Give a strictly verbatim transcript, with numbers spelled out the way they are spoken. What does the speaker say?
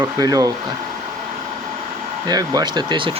Мікрохвильовка. Як бачите, тисяча.